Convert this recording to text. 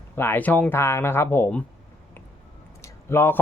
หลายช่องทางนะครับผม รอ